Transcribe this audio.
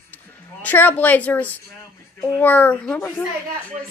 Trailblazers or